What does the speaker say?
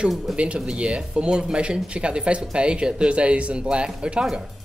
Event of the year. For more information, check out their Facebook page at Thursdays in Black, Otago.